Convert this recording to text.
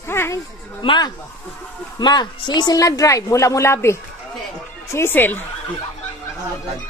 Hi. Ma. Ma, si Isel nag-drive mula Mulabi. Si Isel.